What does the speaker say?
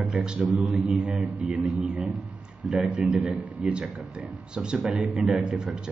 XW नहीं है, ये नहीं है, डायरेक्ट इनडायरेक्ट ये चेक करते हैं। सबसे पहले इनडायरेक्ट इफेक्ट।